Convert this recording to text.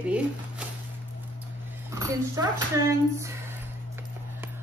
The instructions.